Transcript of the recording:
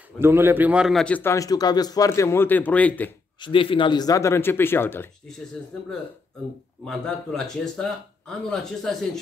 Domnule primar, în acest an știu că aveți foarte multe proiecte și de finalizat, dar începe și altele. Știți ce se întâmplă în mandatul acesta? Anul acesta se